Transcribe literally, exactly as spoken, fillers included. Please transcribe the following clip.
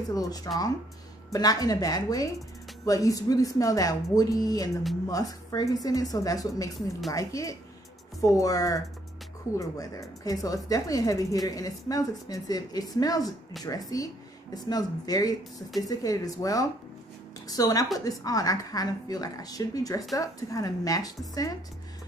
It's a little strong, but not in a bad way. But you really smell that woody and the musk fragrance in it. So that's what makes me like it for cooler weather. Okay, so it's definitely a heavy hitter and it smells expensive. It smells dressy. It smells very sophisticated as well. So when I put this on, I kind of feel like I should be dressed up to kind of match the scent.